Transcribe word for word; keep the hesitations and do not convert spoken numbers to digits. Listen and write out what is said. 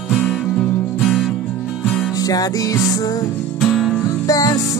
Shadi si.